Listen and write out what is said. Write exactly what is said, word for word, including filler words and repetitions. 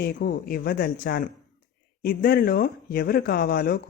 నీకు ఇవ్వదల్చాను. ఇద్దరిలో ఎవరు కావాలో.